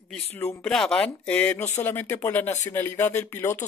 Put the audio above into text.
vislumbraban, no solamente por la nacionalidad del piloto,